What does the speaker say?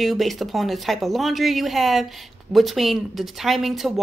Based upon the type of laundry you have, between the timing to